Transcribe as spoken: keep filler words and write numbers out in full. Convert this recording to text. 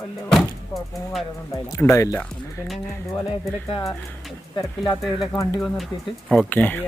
വലിയ കുഴപ്പവും കാര്യമൊന്നും ഉണ്ടായില്ല. ഉണ്ടായില്ല. നമ്മൾ പിന്നെ ഇങ്ങനെ ഇതുപോലെ ഇതിലൊക്കെ തിരക്കില്ലാത്ത ഇതിലൊക്കെ വണ്ടി വന്ന് നിർത്തിയിട്ട് ഓക്കെ.